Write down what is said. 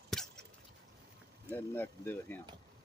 Nothing I can do with him.